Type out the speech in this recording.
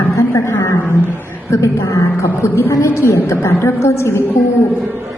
ท่านประธาน เพื่อเป็นการขอบคุณที่ท่านให้เกียรติกับการเริ่มต้นชีวิตคู่